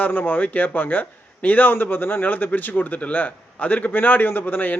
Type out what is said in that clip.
சாதாரணமாகவே கேட்பாங்க. நீ தான் வந்து பார்த்தீங்கன்னா நிலத்தை பிரித்து கொடுத்துட்டல, அதற்கு பின்னாடி வந்து பார்த்தீங்கன்னா.